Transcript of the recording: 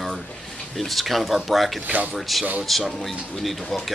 It's kind of our bracket coverage, so it's something we need to look